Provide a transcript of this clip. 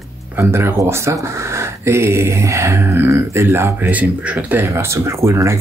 Andrea Costa, e là per esempio c'è Tevas, per cui non è